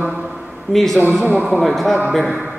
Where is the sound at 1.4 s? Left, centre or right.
Centre.